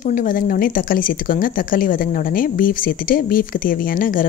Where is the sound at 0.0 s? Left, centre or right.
Left.